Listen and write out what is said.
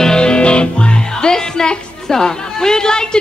This next song, we would like to